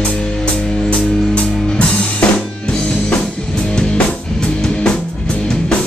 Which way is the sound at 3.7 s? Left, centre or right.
Centre.